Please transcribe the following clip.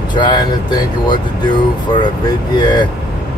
Trying to think of what to do for a video.